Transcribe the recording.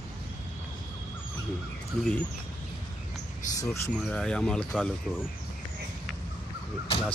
ఇవి సూక్ష్మ వ్యాయామాల తాలూకు.